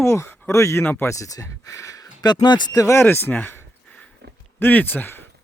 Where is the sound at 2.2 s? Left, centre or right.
Left.